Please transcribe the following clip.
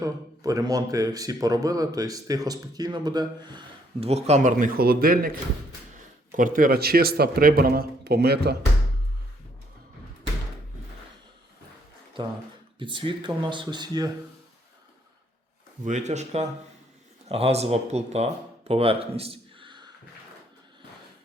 Ремонти всі поробили, тобто тихо, спокійно буде. Двохкамерний холодильник. Квартира чиста, прибрана, помита. Так, підсвітка у нас ось є. Витяжка, газова плита, поверхність.